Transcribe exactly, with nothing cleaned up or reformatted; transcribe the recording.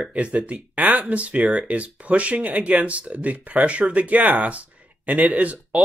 Is that the atmosphere is pushing against the pressure of the gas, and it is